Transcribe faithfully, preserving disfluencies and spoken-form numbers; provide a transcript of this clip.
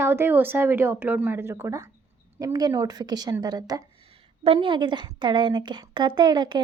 ಯಾವುದೇ ಹೊಸ video upload ಮಾಡಿದ್ರು ಕೂಡ ನಿಮಗೆ ನೋಟಿಫಿಕೇಷನ್ ಬರುತ್ತೆ. ಬನ್ನಿ ಹಾಗಿದ್ರೆ ತಡ ಏನಕ್ಕೆ, ಕತೆ ಹೇಳೋಕ್ಕೆ.